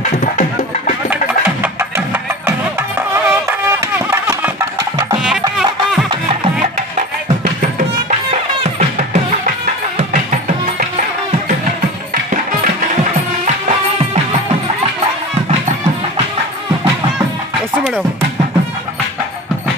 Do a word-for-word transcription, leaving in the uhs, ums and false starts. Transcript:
వస్తుంది మేడం.